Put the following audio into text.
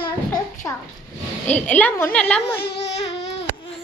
Lamon na, lamon.